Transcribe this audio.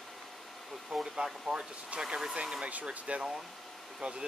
We pulled it back apart just to check everything to make sure it's dead on, because it